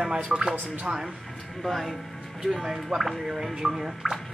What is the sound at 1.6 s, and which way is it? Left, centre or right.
Speech, centre.